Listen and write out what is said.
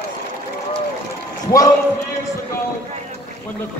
12 years ago, when the